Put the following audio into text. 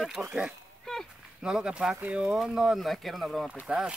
¿Por qué? No, lo que pasa es que yo no es que era una broma pesada.